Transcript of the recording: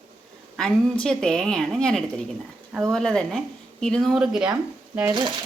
5 തേങ്ങയാണ് ഞാൻ എടുത്തിരിക്കുന്നത്. അതുപോലെ തന്നെ 200 ഗ്രാം, അതായത്